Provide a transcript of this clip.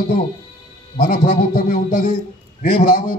మన ప్రభుత్వమే ఉంటది. రేపు రాబోయే.